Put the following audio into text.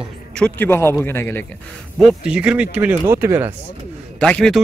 Cho'tki baho bo'lgan ekan lekin. Bo'pti, 22 milliondan o'tib berasiz. Dokument.